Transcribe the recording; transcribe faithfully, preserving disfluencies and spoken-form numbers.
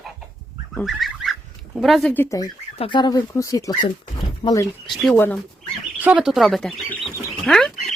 О, образив дітей. Так, зараз вимкну світло цим малим шпіоном. Що ви тут робите? Га?